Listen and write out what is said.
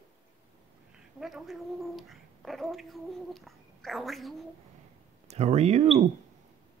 How are you?